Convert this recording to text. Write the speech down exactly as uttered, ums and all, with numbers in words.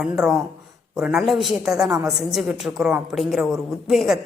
பண்ணுறோம், ஒரு நல்ல விஷயத்தை தான் நாம் செஞ்சுக்கிட்டு இருக்கிறோம் அப்படிங்கிற ஒரு உத்வேகத்தை.